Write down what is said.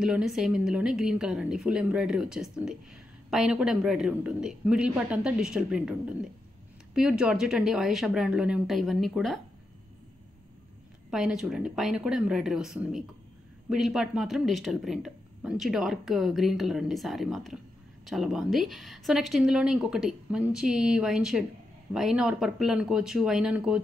ఇందులోనే సేమ్ ఇందులోనే green colour అండి, ఫుల్ ఎంబ్రాయిడరీ వచ్చేస్తుంది. పైన కూడా ఎంబ్రాయిడరీ ఉంటుంది. మిడిల్ పార్ట్ అంతా డిజిటల్ ప్రింట్ ఉంటుంది. ప్యూర్ జార్జెట్ అండి, ఆయేషా బ్రాండ్లోనే ఉంటాయి ఇవన్నీ కూడా. పైన చూడండి, పైన కూడా ఎంబ్రాయిడరీ వస్తుంది మీకు. మిడిల్ పార్ట్ మాత్రం డిజిటల్ ప్రింట్. మంచి dark green colour అండి శారీ మాత్రం చాలా బాగుంది. సో నెక్స్ట్ ఇందులోనే ఇంకొకటి మంచి wine shade, wine or purple అనుకోవచ్చు, వైన్ అనుకోవచ్చు.